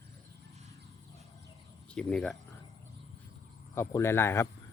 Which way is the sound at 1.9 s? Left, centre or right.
Centre.